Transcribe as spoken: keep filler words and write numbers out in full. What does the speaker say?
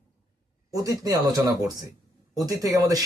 অতীত নিয়ে আলোচনা করছি, অতীত থেকে আমাদের।